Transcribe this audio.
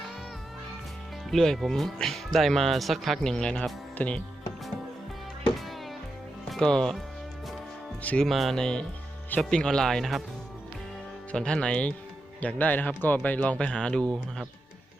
เลื่อยผม ได้มาสักพักหนึ่งแล้วนะครับ ตัวนี้ ก็ ซื้อมาในช้อปปิ้งออนไลน์นะครับ ส่วนท่านไหนอยากได้นะครับ ก็ไปลองไปหาดูนะครับ